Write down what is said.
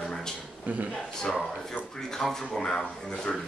Dimension. So I feel pretty comfortable now in the third.